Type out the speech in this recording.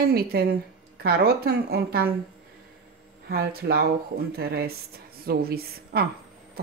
Mit den Karotten und dann halt Lauch und der Rest, so wie's. Ah,